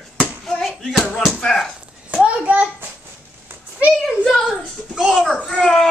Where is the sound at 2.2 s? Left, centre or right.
Right.